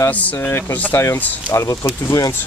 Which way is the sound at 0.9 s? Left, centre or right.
Left.